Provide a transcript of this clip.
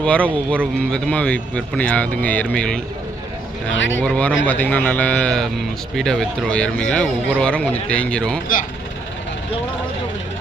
வாரம் ஒவ்வொரு விதமாக விற்பனை ஆகுதுங்க எருமைகள். ஒவ்வொரு வாரம் பார்த்திங்கன்னா நல்லா ஸ்பீடாக விற்றுரும் எருமைங்க. ஒவ்வொரு வாரம் கொஞ்சம் தேங்கிரும்.